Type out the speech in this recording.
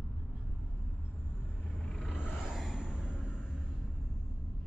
(no speech)